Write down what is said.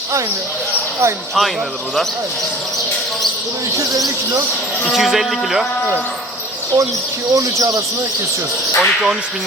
Aynı. Aynı kilo. Aynıdır bu da. Aynı. Bunu 250 kilo. 250 kilo. Evet. 12-13 arasında kesiyoruz. 12-13 bin.